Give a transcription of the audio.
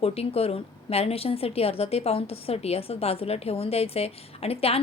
Coating करून मॅरिनेशनसाठी अर्धा ते पाऊण तासासाठी असंच बाजूला ठेवून द्यायचं आहे. आणि त्या